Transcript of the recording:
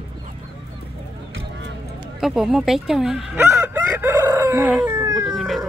Có bộ mua bé cho nè. Mua.